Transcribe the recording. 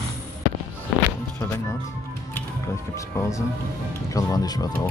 So, und verlängert. Gleich gibt's Pause. Gerade waren die Schwerter auch.